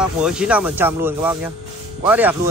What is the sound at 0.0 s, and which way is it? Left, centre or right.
Speech, centre.